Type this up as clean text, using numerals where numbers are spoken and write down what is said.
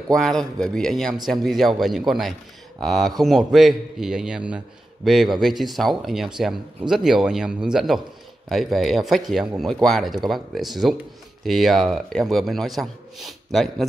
Qua thôi, bởi vì anh em xem video về những con này 01V thì anh em V và V96 anh em xem cũng rất nhiều anh em hướng dẫn rồi. Đấy, về effect thì em cũng nói qua để cho các bác dễ sử dụng. Thì em vừa mới nói xong. Đấy, nó.